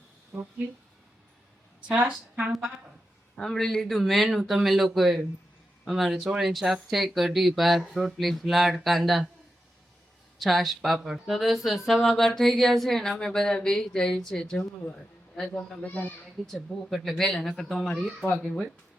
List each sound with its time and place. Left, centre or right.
0.3 s a woman's voice: centre
1.9 s a woman's voice: centre
2.5 s speech: centre
10.3 s a man's voice: centre
15.8 s speech: left
16.5 s speech: centre